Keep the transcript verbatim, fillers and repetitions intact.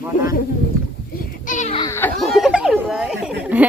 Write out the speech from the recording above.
บ่นะ เลย